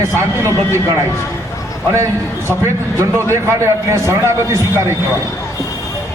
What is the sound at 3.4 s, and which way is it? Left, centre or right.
A man's voice, right.